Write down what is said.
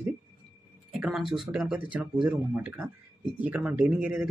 ఇది. ఇక్కడ మనం చూసుకుంటే కనుక చిన్న పూజ రూమ్ అనమాట. ఇక్కడ మన డైనింగ్ ఏరియా దగ్గర.